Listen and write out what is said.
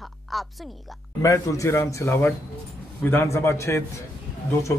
आप सुनिएगा। मैं तुलसीराम सिलावट, विधानसभा क्षेत्र 200।